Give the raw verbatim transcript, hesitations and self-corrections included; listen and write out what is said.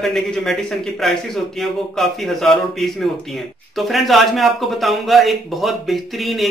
करने की जो मेडिसिन की प्राइसेस होती हैं वो काफी हजारों रुपीस में होती हैं। तो फ्रेंड्स, आज मैं आपको बताऊंगा एक बहुत बेहतरीन।